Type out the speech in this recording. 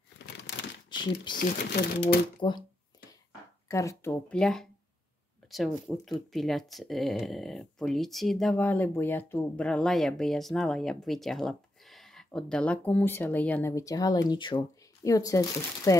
Чіпсів по двойку. Картопля. Це отут біля поліції давали, бо я ту брала, якби я знала, я б витягла б, віддала комусь, але я не витягала нічого. І оце.